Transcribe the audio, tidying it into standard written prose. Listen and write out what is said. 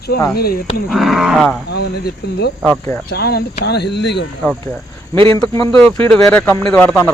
చూడండి మీరు ఎట్లుందో చూడండి. ఆవు అనేది ఎట్లుందో. చాలా అంటే చాలా హెల్దీగా ఉంది. ఓకే, మీరు ఇంతకు ముందు ఫీడ్ వేరే కంపెనీది వాడుతున్నారు.